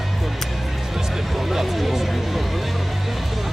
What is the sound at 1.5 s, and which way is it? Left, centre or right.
Speech, centre.